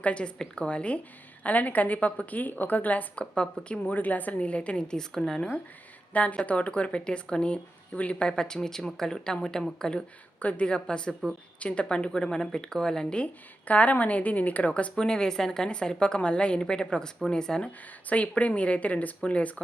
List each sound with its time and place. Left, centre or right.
0.0 s speech: left
1.5 s a woman's voice: left
3.3 s speech: left
3.8 s speech: left; by 5.4 s centre
6.4 s speech: left; by 10.0 s centre
10.4 s speech: left
13.1 s speech: left
14.9 s speech: centre
18.1 s speech: left